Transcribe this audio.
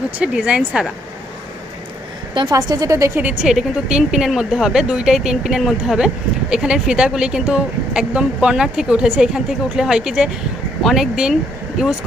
হচ্ছে ডিজাইন ছাড়া। তো আমি ফার্স্টে যেটা দেখিয়ে দিচ্ছি, এটা কিন্তু 3 পিনের মধ্যে হবে, দুইটাই 3 পিনের মধ্যে হবে। এখানের ফিতাগুলি কিন্তু একদম কর্নার থেকে উঠেছে। এখান থেকে উঠলে হয় কি যে অনেক দিন ইউজ।